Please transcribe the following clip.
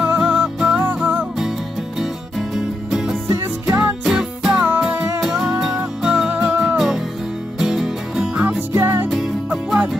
Oh, I see it's gone too far, and oh, I'm scared of what.